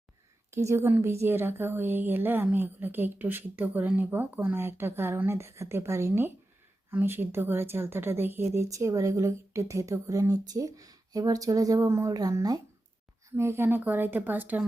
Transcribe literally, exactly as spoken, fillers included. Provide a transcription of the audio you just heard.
কিছুক্ষণ ভিজিয়ে রাখা হয়ে গেলে আমি এগুলোকে একটু সিদ্ধ করে নেব। কোনো একটা কারণে দেখাতে পারিনি, আমি সিদ্ধ করে চালতাটা দেখিয়ে দিচ্ছি। এবার এগুলোকে একটু থেতো করে নিচ্ছি। এবার চলে যাব মূল রান্নায়। আমি এখানে কড়াইতে পাঁচটার।